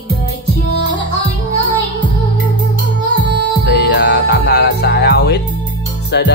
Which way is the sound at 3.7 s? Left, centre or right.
Left.